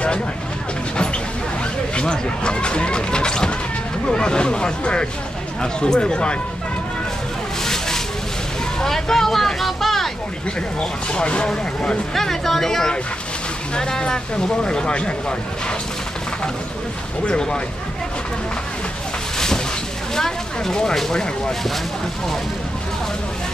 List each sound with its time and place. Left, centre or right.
2.0 s speech: left
7.6 s a sound: centre
8.8 s speech: centre
10.8 s speech: left
12.1 s speech: centre; by 15.3 s left
17.3 s speech: left
19.3 s a sound: centre
20.2 s speech: centre